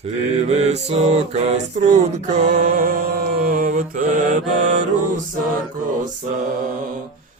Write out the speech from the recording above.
Ти висока струнка, в тебе руса коса.